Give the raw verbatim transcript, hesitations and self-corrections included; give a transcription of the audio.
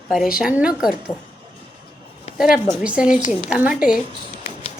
પરેશાન ન કરતો. તારા ભવિષ્યની ચિંતા માટે.